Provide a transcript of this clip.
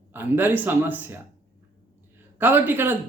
అందరి సమస్య. కాబట్టి ఇక్కడ